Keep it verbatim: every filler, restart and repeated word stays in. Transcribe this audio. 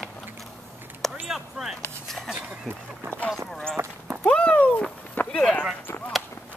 Hurry up, Frank. Boss him around. Woo! Look at that.